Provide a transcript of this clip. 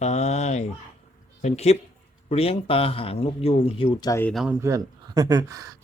ไป เป็นคลิปเลี้ยงปลาหางนกยูงฮิวใจนะเพื่อนๆ